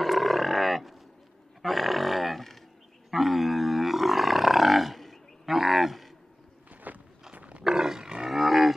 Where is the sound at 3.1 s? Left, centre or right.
Centre.